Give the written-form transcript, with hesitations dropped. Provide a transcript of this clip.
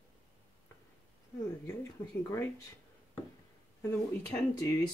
So there we go, looking great. And then what you can do is